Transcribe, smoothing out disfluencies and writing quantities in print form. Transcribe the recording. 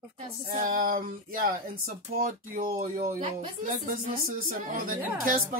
That's what's up. Yeah, and support your black businesses and all that. And Cassper.